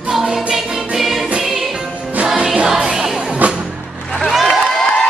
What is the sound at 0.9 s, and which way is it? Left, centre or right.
Music, centre.